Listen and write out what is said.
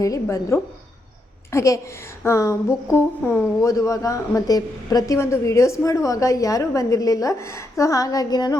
ಹೇಳಿ ಬಂದರು. ಹಾಗೆ ಬುಕ್ಕು ಓದುವಾಗ ಮತ್ತು ಪ್ರತಿಯೊಂದು ವೀಡಿಯೋಸ್ ಮಾಡುವಾಗ ಯಾರೂ ಬಂದಿರಲಿಲ್ಲ. ಸೊ ಹಾಗಾಗಿ ನಾನು.